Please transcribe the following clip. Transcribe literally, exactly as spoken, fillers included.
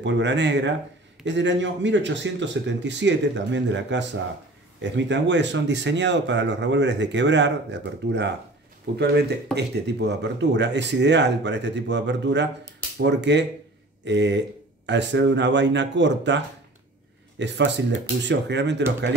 Pólvora negra. Es del año mil ochocientos setenta y siete, también de la casa Smith and Wesson, diseñado para los revólveres de quebrar, de apertura, puntualmente este tipo de apertura. Es ideal para este tipo de apertura porque eh, al ser de una vaina corta es fácil de expulsión. Generalmente los calibres